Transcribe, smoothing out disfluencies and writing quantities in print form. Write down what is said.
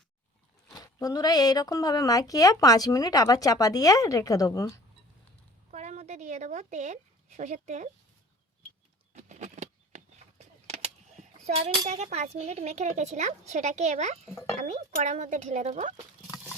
বন্ধুরা, এইরকমভাবে মাখিয়ে 5 মিনিট আবার চাপা দিয়ে রেখে দেবো। কড়ার মধ্যে দিয়ে দেবো তেল, সর্ষের তেল। সয়াবিনটাকে 5 মিনিট মেখে রেখেছিলাম, সেটাকে এবার আমি কড়ার মধ্যে ঢেলে দেবো।